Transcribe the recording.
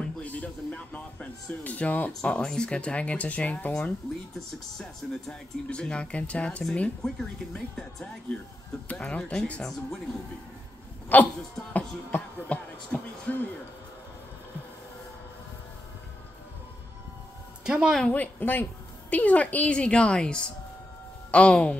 If he doesn't mount an offense soon. Uh-oh, he's gonna tag into Shane Thorne. Lead to success in the tag team division. He's not gonna tag to me. The quicker he can make that tag here, the better I don't think so. Winning will be. Oh. Astonishing acrobatics coming through here. Come on, wait, like, these are easy guys. Oh.